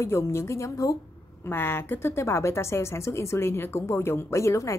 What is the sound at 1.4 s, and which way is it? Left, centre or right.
A woman's voice, left.